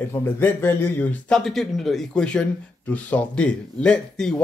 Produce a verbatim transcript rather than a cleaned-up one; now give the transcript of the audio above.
And from the Z value, you substitute into the equation to solve this. Let's see what.